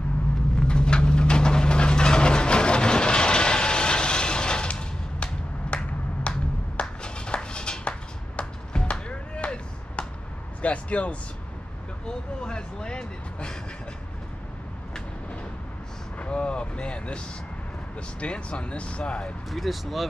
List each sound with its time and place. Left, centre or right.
0.6 s vehicle: left
6.8 s a sound: left
12.4 s vehicle: left
16.2 s vehicle: left
18.2 s speech: left
19.5 s speech: centre